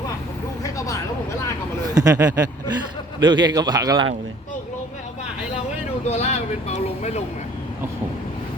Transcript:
ผมดูแค่กระบะแล้วผมก็ลากกลับมาเลย ดูแค่กระบะก็ล่างมาเลย ตกลงไงเอาบะไอเราไม่ดูตัวล่างมันเป็นเปาลงไม่ลงอ่ะ โอ้โห